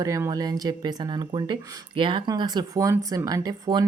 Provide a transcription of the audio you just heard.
ఏమోలే అని చెప్పేసి అని అనుకుంటే ఏకంగా అసలు ఫోన్ సిమ్ అంటే ఫోన్.